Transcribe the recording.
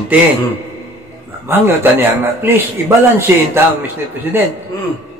Mangyo ta niya nga, please, i-balance in taon, Mr. President.